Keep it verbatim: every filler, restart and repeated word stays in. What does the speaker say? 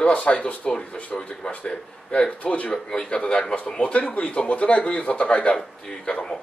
れはサイドストーリーとして置いときまして、やはり当時の言い方でありますと、モテる国とモテない国の戦いであるっていう言い方も。